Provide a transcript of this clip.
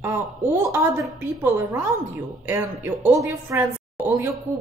All other people around you and all your friends, all your